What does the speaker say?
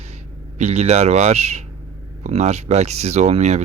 Bilgiler var. Bunlar belki sizde olmayabilir.